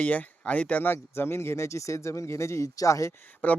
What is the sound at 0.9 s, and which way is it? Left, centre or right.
Speech, left.